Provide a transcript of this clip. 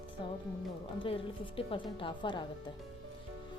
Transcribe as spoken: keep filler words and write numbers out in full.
ಸಾವಿರದ ಮುನ್ನೂರು. ಅಂದರೆ ಇದರಲ್ಲಿ fifty percent offer ಆಗುತ್ತೆ.